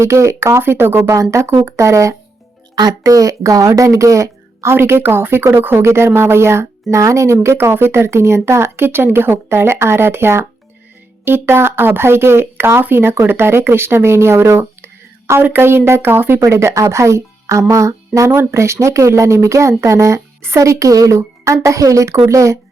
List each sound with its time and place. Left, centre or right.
0.0 s speech: right
0.6 s speech: right
1.1 s speech: right
3.0 s speech: right
4.7 s speech: right
6.9 s speech: right
7.4 s speech: right
15.4 s speech: right
16.4 s speech: right
18.3 s speech: right
20.7 s speech: right
21.2 s speech: right